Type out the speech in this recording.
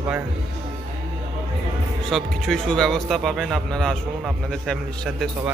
সব কিছুই সুব্যবস্থা পাবেন। আপনারা আসুন আপনাদের ফ্যামিলির সাথে সবাই।